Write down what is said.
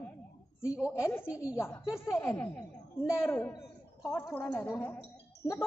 CONCER, फिर से N, narrow, thought थोड़ा नैरो है।